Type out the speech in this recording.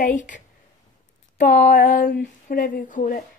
Bar, whatever you call it.